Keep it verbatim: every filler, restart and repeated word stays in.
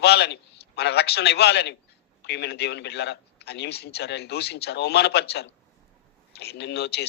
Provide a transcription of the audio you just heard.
ఇవ్వాలని, మన రక్షణ ఇవ్వాలని ప్రియమైన దేవుని బిడ్డలారా, ఆయన హింసించారు, ఆయన దూషించారు, అవమానపరిచారు, ఎన్నెన్నో చేశారు.